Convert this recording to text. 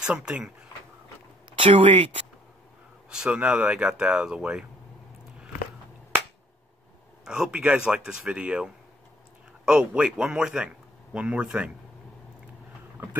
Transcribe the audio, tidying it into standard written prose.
Something to eat. So now that I got that out of the way, I hope you guys liked this video. Oh, wait, one more thing. One more thing. I'm